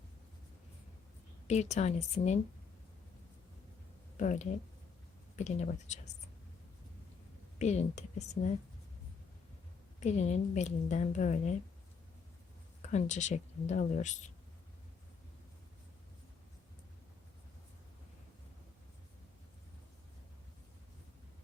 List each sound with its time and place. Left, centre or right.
1.5 s a woman's voice: left
4.2 s a woman's voice: left
7.6 s a woman's voice: left
10.0 s a woman's voice: left
12.9 s a woman's voice: left